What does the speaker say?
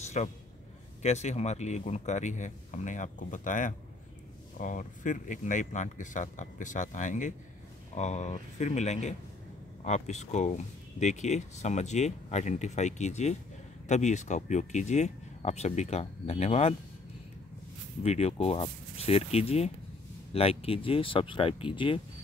Shrub कैसे हमारे लिए गुणकारी है हमने आपको बताया। और फिर एक नए प्लांट के साथ आपके साथ आएंगे और फिर मिलेंगे। आप इसको देखिए, समझिए, आइडेंटिफाई कीजिए, तभी इसका उपयोग कीजिए। आप सभी का धन्यवाद। वीडियो को आप शेयर कीजिए, लाइक कीजिए, सब्सक्राइब कीजिए।